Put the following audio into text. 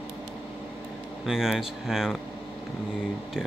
Hey guys, how you doing?